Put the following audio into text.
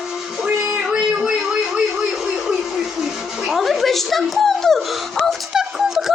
Uy uy uy uy uy uy uy uy uy uy. Abi 5 dakika oldu. 6 dakika oldu.